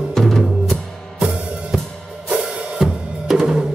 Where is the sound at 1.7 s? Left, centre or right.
Centre.